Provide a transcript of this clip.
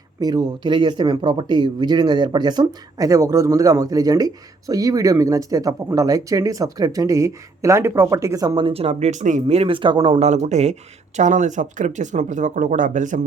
మీరు తెలియజేస్తే మేము ప్రాపర్టీ విజిటింగ్ అది ఏర్పాటు చేస్తాం. అయితే ఒకరోజు ముందుగా మాకు తెలియజేయండి. సో ఈ వీడియో మీకు నచ్చితే తప్పకుండా లైక్ చేయండి, సబ్స్క్రైబ్ చేయండి. ఇలాంటి ప్రాపర్టీకి సంబంధించిన అప్డేట్స్ని మీరు మిస్ కాకుండా ఉండాలనుకుంటే ఛానల్ని సబ్స్క్రైబ్ చేసుకున్న ప్రతి ఒక్కరు కూడా బెల్ సింబల్.